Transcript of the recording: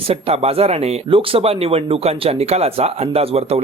सट्टा बाजाराने लोकसभा निवडणुकांच्या निकालाचा अंदाज वर्तवला.